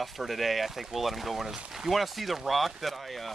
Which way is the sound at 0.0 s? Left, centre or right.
Centre.